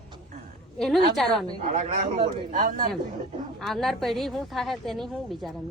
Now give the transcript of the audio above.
એનું વિચારવાનું એમ. આવનાર પેઢી શું થાય તેની શું વિચારવાનું.